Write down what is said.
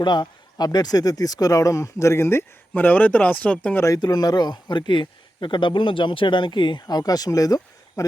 కూడా అప్డేట్స్ అయితే తీసుకురావడం జరిగింది. మరి ఎవరైతే రాష్ట్ర వ్యాప్తంగా రైతులు ఉన్నారో వారికి ఈ యొక్క డబ్బులను జమ చేయడానికి అవకాశం లేదు. మరి.